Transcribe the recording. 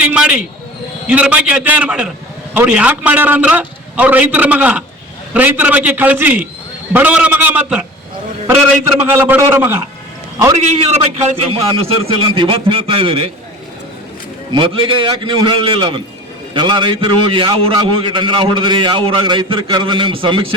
ಮಾಡಿ ಇದರ ಬಗ್ಗೆ ಅಧ್ಯಯನ ಮಾಡ್ಯಾರ. ಅವ್ರು ಯಾಕೆ ಮಾಡ್ಯಾರ ಅಂದ್ರ ಅವ್ರ ರೈತರ ಮಗ, ರೈತರ ಬಗ್ಗೆ ಕಾಳಜಿ, ಬಡವರ ಮಗ, ಮತ್ತ ಬರೇ ರೈತರ ಮಗ ಅಲ್ಲ, ಬಡವರ ಮಗ. ಅವ್ರಿಗೆ ಇದ್ರ ಬಗ್ಗೆ ಕಾಳಜಿ. ಕ್ರಮ ಅನುಸರಿಸಿಲ್ಲ ಅಂತ ಇವತ್ತು ಹೇಳ್ತಾ ಇದ್ದೀರಿ. ಮೊದ್ಲಿಗೆ ಯಾಕೆ ನೀವು ಹೇಳಲಿಲ್ಲ ಅದನ್ನ? ಎಲ್ಲ ರೈತರು ಹೋಗಿ ಯಾವ ಊರಾಗ ಹೋಗಿ ಡಂಗ್ರ ಹೊಡೆದ್ರಿ, ಯಾವ ಊರಾಗ ರೈತರು ಕರೆದು ನಿಮ್ ಸಮೀಕ್ಷೆ.